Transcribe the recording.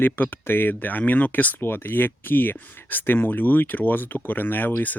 Поліпептиди, амінокислоти, які стимулюють розвиток кореневої